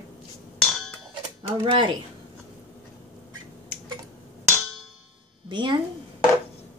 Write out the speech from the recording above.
Alrighty. Then.